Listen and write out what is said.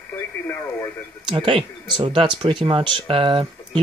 Okay, so that's pretty much